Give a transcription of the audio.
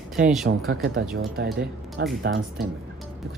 テンションかけた状態で、まずダウンステム。